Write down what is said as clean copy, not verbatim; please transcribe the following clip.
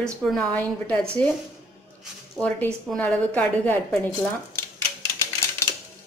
Spoon oil விட்டாச்சு. 1 teaspoon அளவு கடுகு ஆட் பண்ணிக்கலாம்.